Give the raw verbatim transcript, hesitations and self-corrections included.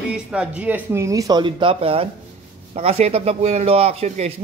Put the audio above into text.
Na G S Mini, solid top, ayan. Nakasetup na po yan ng low action kay